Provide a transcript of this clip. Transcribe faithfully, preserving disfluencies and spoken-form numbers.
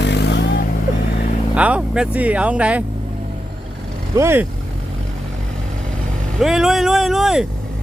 เอาเมสซี่เอาตรงไหน ลุย ลุยลุยลุยลุย